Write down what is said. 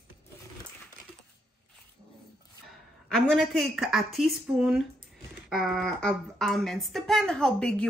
I'm gonna take a teaspoon of almonds, depending how big you